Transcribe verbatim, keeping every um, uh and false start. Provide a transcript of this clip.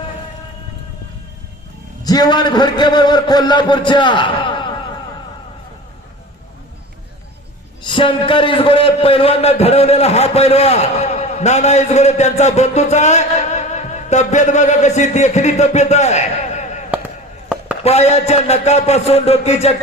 जीवन घोडके बरोबर कोल्हापूरच्या शंकर इजगोळे पैलवांना घडवलेला हा पैलवान नाना इजगोळे त्यांचा बंधूच आहे. तब्येत बघा कशी देखणी तब्येत आहे, पायाच्या नखापासून डोकीच्या.